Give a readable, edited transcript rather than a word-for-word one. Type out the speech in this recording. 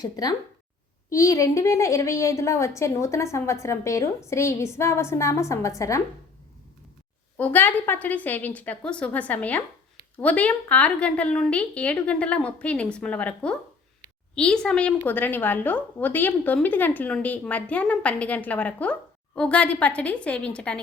నక్షత్రం. ఈ 2025లో వచ్చే నూతన సంవత్సరం పేరు శ్రీ విశ్వావసునామ సంవత్సరం. ఉగాది పచ్చడి సేవించుటకు శుభ సమయం ఉదయం 6 గంటల నుండి 7 గంటల 30 నిమిషముల వరకు. ఈ సమయం కుదరని వాళ్ళు ఉదయం 9 గంటల నుండి మధ్యాహ్నం 12 గంటల వరకు ఉగాది పచ్చడి సేవించటానికి.